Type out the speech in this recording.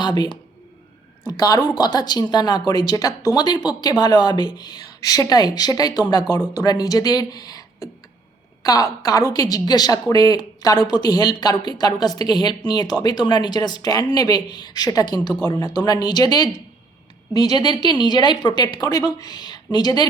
ভাবে কারুর কথা চিন্তা না করে যেটা তোমাদের পক্ষে ভালো হবে সেটাই সেটাই তোমরা করো। তোমরা নিজেদের কারোকে জিজ্ঞাসা করে, কারোর প্রতি হেল্প, কারোর কাছ থেকে হেল্প নিয়ে তবে তোমরা নিজেরা স্ট্যান্ড নেবে, সেটা কিন্তু করো না। তোমরা নিজেদেরকে নিজেরাই প্রোটেক্ট করো এবং নিজেদের।